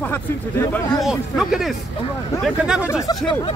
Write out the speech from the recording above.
Had seen today, but you all look at this. They can never just chill.